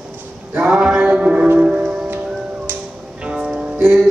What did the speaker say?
Thy word is.